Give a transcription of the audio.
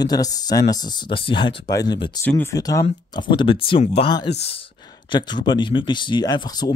Könnte das sein, dass sie halt beide eine Beziehung geführt haben? Aufgrund der Beziehung war es Jack the Ripper nicht möglich, sie einfach so.